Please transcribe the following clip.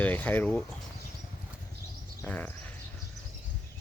อ่ยใครรู้